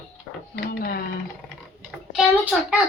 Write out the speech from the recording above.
हो ना. ते आम्ही छोटा.